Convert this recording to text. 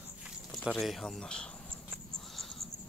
Bu da reyhanlar.